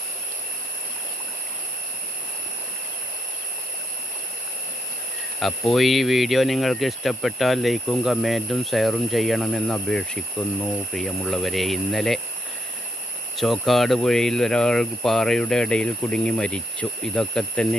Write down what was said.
അപ്പോൾ ഈ വീഡിയോ നിങ്ങൾക്ക് ഇഷ്ടപ്പെട്ടാൽ ലൈക്കും കമൻറ്റും ഷെയറും ചെയ്യണമെന്ന് അപേക്ഷിക്കുന്നു. പ്രിയമുള്ളവരെ, ഇന്നലെ ചോക്കാട് പുഴയിൽ ഒരാൾ പാറയുടെ ഇടയിൽ കുടുങ്ങി മരിച്ചു. ഇതൊക്കെ തന്നെ.